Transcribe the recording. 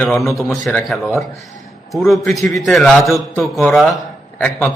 অন্যতম সেরা খেলোয়াড়, পুরো পৃথিবীতে রাজত্ব করা একমাত্র।